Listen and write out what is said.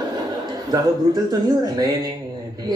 ज्यादा ब्रूटल तो नहीं हो रहा है? नहीं।